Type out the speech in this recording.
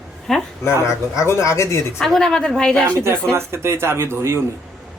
হ্যাঁ। না না, আগুন আগুন আগে দিয়ে দিচ্ছি। আগুন আমাদের ভাইরা এসে আমি তো এখন দিছে। আজকে তো এই চাবি ধরিও নি।